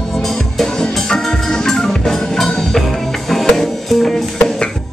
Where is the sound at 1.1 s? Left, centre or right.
Centre.